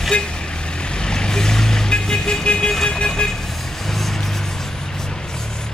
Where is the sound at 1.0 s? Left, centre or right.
Left.